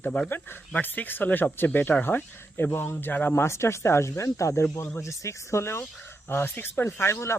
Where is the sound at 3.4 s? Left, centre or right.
Left.